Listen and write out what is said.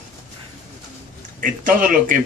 En todo lo que